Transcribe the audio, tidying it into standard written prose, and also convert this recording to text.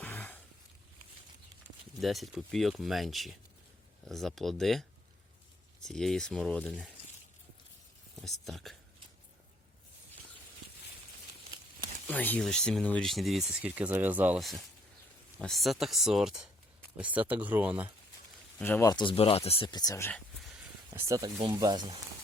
10 копійок менші за плоди цієї смородини. Ось так. На гілочці минулорічній, дивіться, скільки зав'язалося. Ось це так сорт, ось це так грона. Вже варто збирати, сипеться вже. Ось це так бомбезно.